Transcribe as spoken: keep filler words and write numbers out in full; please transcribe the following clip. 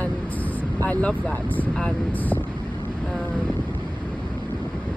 And I love that. And um,